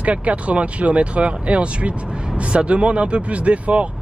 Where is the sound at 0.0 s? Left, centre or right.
Right.